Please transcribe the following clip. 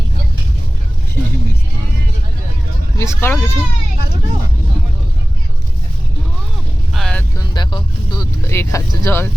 Miss করো কিছু? আর একজন দেখো দুধ এ খাচ্ছে, জল।